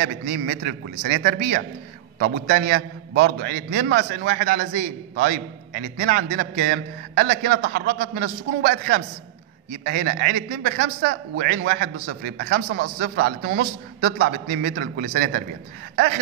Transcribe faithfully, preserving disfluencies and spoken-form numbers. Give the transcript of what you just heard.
ب اتنين متر لكل ثانية تربيع. طب والثانية برضو عين اتنين ناقص عين واحد على زين. طيب عين اتنين عندنا بكام؟ قال لك هنا تحركت من السكون وبقت خمسة، يبقى هنا عين اتنين بخمسة وعين واحد بصفر، يبقى خمسة ناقص صفر على اتنين ونص تطلع ب اتنين متر لكل ثانية تربيع. آخر.